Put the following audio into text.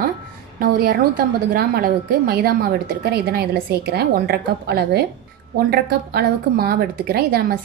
நான் ஒரு 250 கிராம் அளவுக்கு மைதா மாவு எடுத்துருக்கிறேன். இதை நான் இதில் சேர்க்குறேன். 1.5 கப் அளவு. 1.5 கப் அளவுக்கு மாவு எடுத்துக்கிறேன். இதை நம்ம